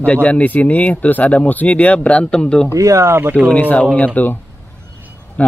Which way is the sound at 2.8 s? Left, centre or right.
Right.